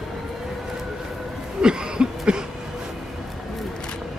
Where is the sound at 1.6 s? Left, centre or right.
Right.